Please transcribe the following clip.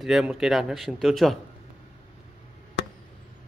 Thì đây là một cây đàn Gibson tiêu chuẩn.